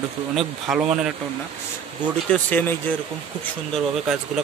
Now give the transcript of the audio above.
অনেক ভালো মানের একটা ওড়না। বডিতেও সেম এই যে এরকম খুব সুন্দরভাবে কাজগুলো।